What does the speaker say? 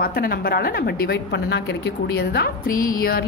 அத்தனை நம்பரால் நம்ம டிவைட் பண்ணுனா கிடைக்கக்கூடியது தான் 3 இயர்லி.